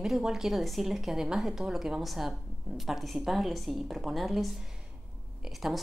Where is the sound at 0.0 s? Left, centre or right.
Centre.